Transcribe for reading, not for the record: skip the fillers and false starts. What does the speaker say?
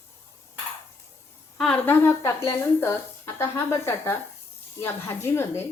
हा अर्धा भाग टाकल्यानंतर आता हा बटाटा या भाजीमध्ये.